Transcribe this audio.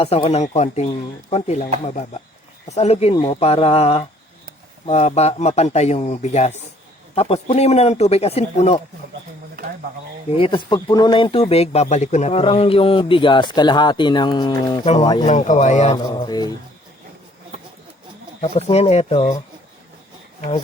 Asan ko ng konting, konti lang, mababa. Tapos alugin mo para mapantay yung bigas. Tapos punuin mo na ng tubig, as in puno. Okay, tapos pag puno na yung tubig, babalik ko na to. Parang yung bigas, kalahati ng kawayan. Ng kawayan, oo. Okay. Tapos ngayon ito, ang